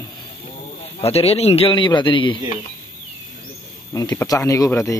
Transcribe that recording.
Berarti riyen inggil niki berarti niki. Inggil. Yang dipecah niku berarti.